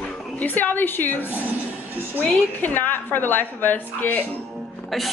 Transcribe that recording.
You see all these shoes? We cannot for the life of us get a